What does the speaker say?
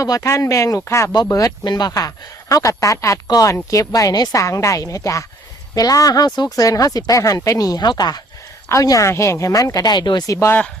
บ่ทันแบ่งลูกค้าบ่เบิดแม่นบ่ค่ะเฮาก็ตัดอัดก้อนเก็บไว้ในสางได้แม่จ้ะเวลาเฮาสุกเสริญเฮาสิไปหันไปหนีเฮาก็ เอาหญ้าแห้งให้มันก็ได้โดยสิบ่